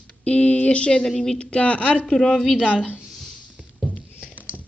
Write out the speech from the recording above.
I jeszcze jedna limitka Arturo Vidal.